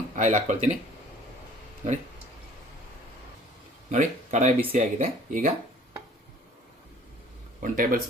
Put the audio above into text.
Oil ಹಾಕ್ಕೊಳ್ತೀನಿ. ನೋಡಿ ನೋಡಿ, ಕಡಾಯಿ ಬಿಸಿಯಾಗಿದೆ. ಈಗ 1 ಟೇಬಲ್.